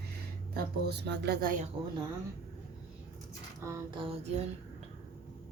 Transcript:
Tapos, maglagay ako ng, ang tawag yun,